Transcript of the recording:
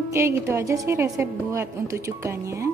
Oke, gitu aja sih resep buat untuk cukanya.